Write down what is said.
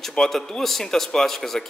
A gente bota duas cintas plásticas aqui.